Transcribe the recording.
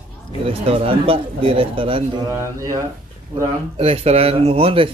Di restoran, Pak, di restoran di Restoran ya, kurang. Restoran muhun.